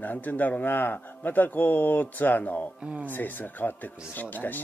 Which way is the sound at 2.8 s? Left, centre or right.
Right.